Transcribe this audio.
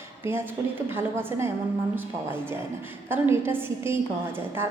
পেঁয়াজকলি তো ভালোবাসে না এমন মানুষ পাওয়াই যায় না, কারণ এটা শীতেই পাওয়া যায়।